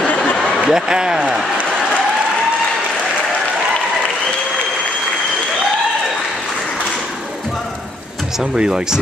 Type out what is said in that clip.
Yeah! Somebody likes